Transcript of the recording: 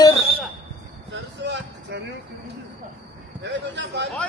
Sarısı var. Sarı yok, kırmızı. Evet hocam.